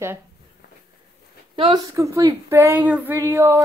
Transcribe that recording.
Okay. No, this is a complete banger video.